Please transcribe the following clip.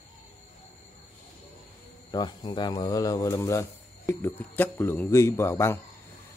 Rồi chúng ta mở volume lên, biết được cái chất lượng ghi vào băng.